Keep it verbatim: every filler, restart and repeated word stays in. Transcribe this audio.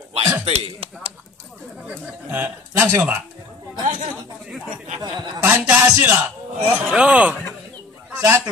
Y T. Eh, langsung, Pak. Pancasila. Yo. Satu.